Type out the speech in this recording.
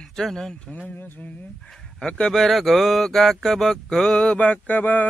Akabara go kakaba go bakaba.